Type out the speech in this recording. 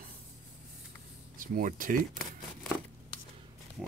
It's more tape. More